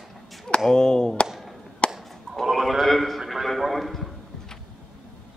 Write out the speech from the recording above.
오. Court number 10, replay point.